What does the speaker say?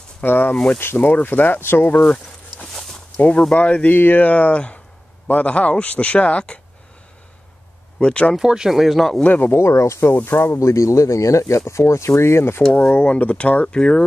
Which the motor for that's over by the house, the shack, which unfortunately is not livable, or else Phil would probably be living in it. Got the 4.3 and the 4.0 under the tarp here.